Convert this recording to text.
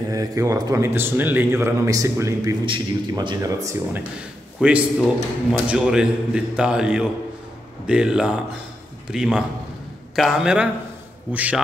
Che ora attualmente sono in legno, verranno messe quelle in PVC di ultima generazione. Questo un maggiore dettaglio della prima camera, usciamo.